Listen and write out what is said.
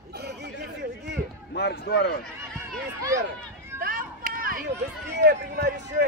Иди, иди, иди, Фил, иди. Марк, здорово. Есть первый. Фил, быстрее принимай решение.